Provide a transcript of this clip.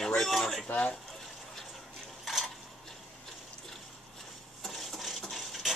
Raping up the pack.